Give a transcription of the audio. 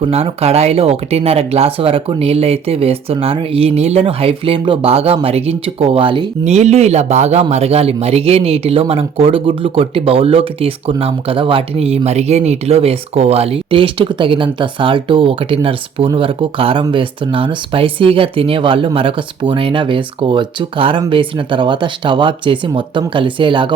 కడాయిలో 1.5 గ్లాసు వరకు నీళ్ళైతే వేస్తున్నాను. ఈ నీళ్లను హై ఫ్లేమ్లో బాగా మరిగించుకోవాలి. నీళ్లు ఇలా బాగా మరగాలి. మరిగే నీటిలో మనం కోడిగుడ్లు కొట్టి బౌల్లోకి తీసుకున్నాము కదా, వాటిని ఈ మరిగే నీటిలో వేసుకోవాలి. టేస్ట్కు తగినంత సాల్ట్, 1.5 స్పూన్ వరకు కారం వేస్తున్నాను. స్పైసీగా తినే వాళ్ళు మరొక స్పూన్ అయినా వేసుకోవచ్చు. కారం వేసిన తర్వాత స్టవ్ ఆఫ్ చేసి మొత్తం కలిసేలాగా